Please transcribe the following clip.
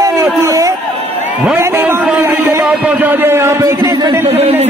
लीजिए, पहली बाउंड्री के बाद पहुंचा दिया यहाँ पे। जिग्नेश पटेल के बल्ले।